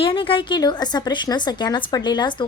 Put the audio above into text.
याने काय केलं असा प्रश्न सगळ्यांनाच पडलेला असतो.